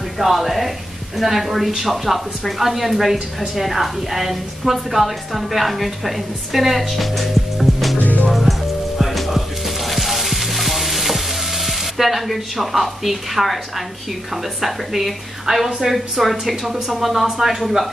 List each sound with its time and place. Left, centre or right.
0.2 s speech: centre
8.0 s music: left
8.3 s music: centre
14.3 s speech: centre